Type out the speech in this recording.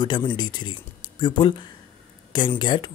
Vitamin D3. People can get